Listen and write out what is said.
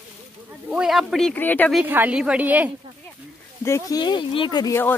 वो अपनी क्रेट अभी खाली पड़ी है, देखिए ये करिए। और।